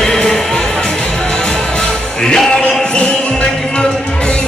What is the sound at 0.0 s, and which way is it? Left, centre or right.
Music, centre.